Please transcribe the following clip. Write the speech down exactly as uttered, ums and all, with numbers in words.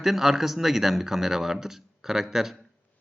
Karakterin arkasında giden bir kamera vardır. Karakter.